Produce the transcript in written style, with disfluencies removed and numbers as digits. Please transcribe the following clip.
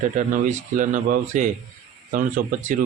બટાટાના 20 કિલોના ભાવ છે 325.